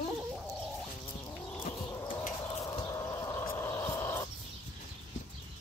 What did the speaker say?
(no speech)